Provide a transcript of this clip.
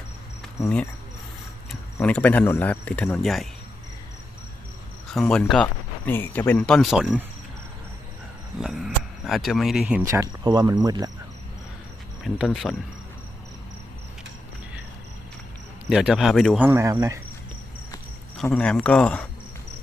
ตรงนี้ก็เป็นถนนแล้วครับติดถนนใหญ่ ข้างบนก็นี่จะเป็นต้นสน อาจจะไม่ได้เห็นชัด เพราะว่ามันมืดละ เป็นต้นสน เดี๋ยวจะพาไปดูห้องน้ำนะ ห้องน้ำก็